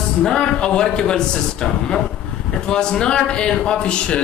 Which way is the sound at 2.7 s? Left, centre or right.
Centre.